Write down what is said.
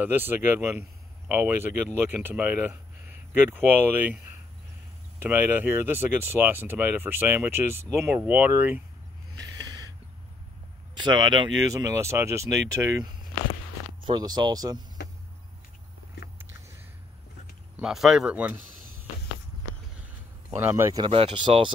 This is a good one. Always a good looking tomato. Good quality tomato here. This is a good slicing tomato for sandwiches. A little more watery, so I don't use them unless I just need to for the salsa. My favorite one when I'm making a batch of salsa.